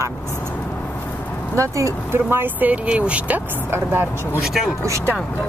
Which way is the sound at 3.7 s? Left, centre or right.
Right.